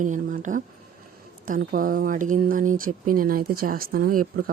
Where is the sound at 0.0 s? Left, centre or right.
Right.